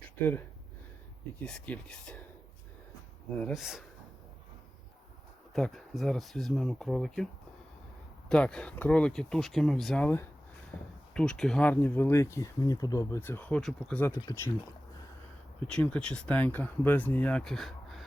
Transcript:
4, якісь кількість. Зараз. Так, зараз візьмемо кроликів. Так, кролики, тушки ми взяли. Тушки гарні, великі, мені подобається. Хочу показати печінку. Печінка чистенька, без ніяких.